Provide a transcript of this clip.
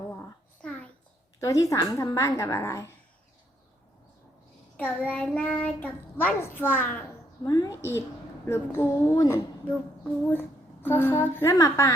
เหรอ ใช่ ตัวที่สามทำบ้านกับอะไร กับไรนากับบ้านฟาง ไม้อิฐหรือปูน ดูปูน แล้วหมาป่า